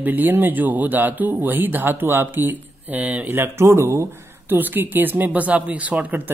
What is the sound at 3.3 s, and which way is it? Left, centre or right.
Speech, right.